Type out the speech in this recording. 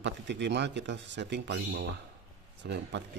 4.5 kita setting paling bawah sampai 4.